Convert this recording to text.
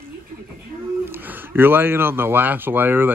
You're laying on the last layer.